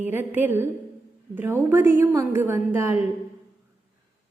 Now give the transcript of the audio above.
நேரத்தில் திரௌபதியும் அங்கு வந்தாள்.